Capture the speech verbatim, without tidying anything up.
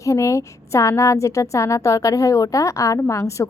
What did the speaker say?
এখানে চানা, যেটা চানা তরকারি হয় ওটা, আর মাংস।